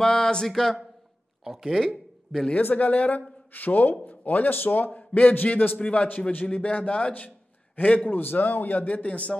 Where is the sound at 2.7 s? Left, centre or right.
Left.